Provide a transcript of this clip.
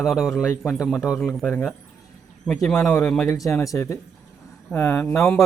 அதோட ஒரு லைக் பண்ணிட்டு மற்றவர்களுக்கு பாருங்கள். முக்கியமான ஒரு மகிழ்ச்சியான செய்தி, நவம்பர்.